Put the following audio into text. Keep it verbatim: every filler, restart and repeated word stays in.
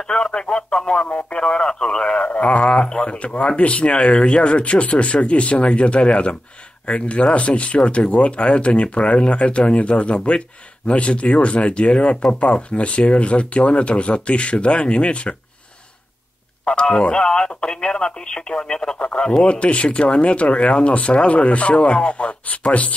Четвертый год, по-моему, первый раз уже. Ага, объясняю. Я же чувствую, что истина где-то рядом. Раз на четвертый год, а это неправильно, этого не должно быть. Значит, южное дерево, попав на север за километров за тысячу, да, не меньше? А, вот. Да, примерно тысячу километров как раз. Вот тысячу километров, и оно сразу решило спасти.